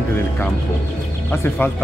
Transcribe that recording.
Del campo. Hace falta.